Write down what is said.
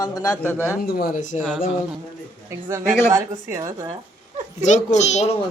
ಒಂದು ನಾತದ. ಒಂದು ಮಾರೇಶ ಅದ. ಎಕ್ಸಾಮ್ ಬಾರಿ ಖುಷಿ ಹೌದಾ? Joke follow.